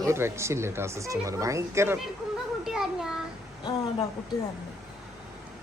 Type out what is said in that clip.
ഒരു രക്ഷയില്ല കേട്ടോ സിസ്റ്റർമാർ ഭയങ്കര. ആ, കുട്ടി തന്നെ.